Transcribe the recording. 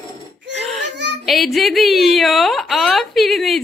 Ece de yiyor. Aferin.